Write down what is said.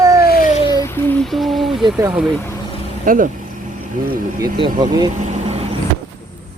কিন্তু যেতে হবে, হ্যালো। যেতে হবে।